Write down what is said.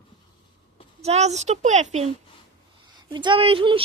Zaraz zastopuję film. Widzowie, już.